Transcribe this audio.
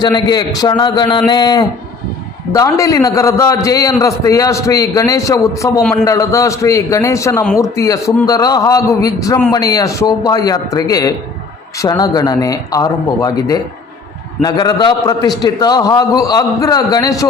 ವಿಸರ್ಜನೆಗೆ ಕ್ಷಣಗಣನೆ. ದಾಂಡೇಲಿ ನಗರದ ಜೆಎನ್ ರಸ್ತೆಯ ಶ್ರೀ ಗಣೇಶ ಉತ್ಸವ ಮಂಡಳದ ಶ್ರೀ ಗಣೇಶನ ಮೂರ್ತಿಯ ಸುಂದರ ಹಾಗೂ ವಿಜೃಂಭಣೆಯ ಶೋಭಾಯಾತ್ರೆಗೆ ಕ್ಷಣಗಣನೆ ಆರಂಭವಾಗಿದೆ. ನಗರದ ಪ್ರತಿಷ್ಠಿತ ಹಾಗೂ ಅಗ್ರ ಗಣೇಶೋತ್ಸವ.